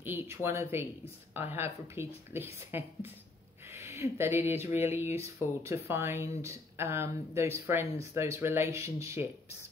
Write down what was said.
Each one of these, I have repeatedly said that it is really useful to find those friends, those relationships.